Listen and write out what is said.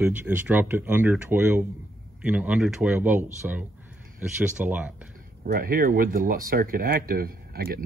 It's dropped it under 12, you know, under 12 volts. So it's just a light. Right here with the circuit active, I get